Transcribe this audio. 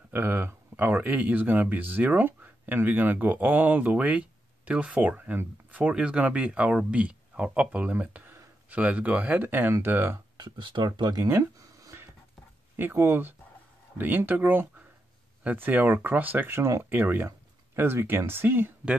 Our a is gonna be 0, and we're gonna go all the way till 4, and 4 is gonna be our b, our upper limit. So let's go ahead and start plugging in. Equals the integral, let's say our cross-sectional area. As we can see, that